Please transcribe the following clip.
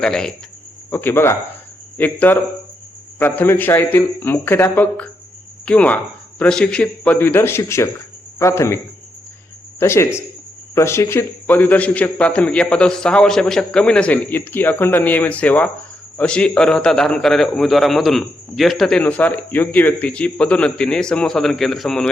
आले आहेत. ओके, बघा, एकतर प्राथमिक शाळेतील मुख्याध्यापक किंवा प्रशिक्षित पदवीधर शिक्षक प्राथमिक, तसेच प्रशिक्षित पदवीधर शिक्षक प्राथमिक या पदावर 6 वर्षापेक्षा कमी नसेल इतकी अखंड नियमित सेवा अशी अर्हता धारण करणाऱ्या उमेदवारांमधून ज्येष्ठतेनुसार योग्य व्यक्तीची पदोन्नतीने समूह साधन केंद्र समन्वय.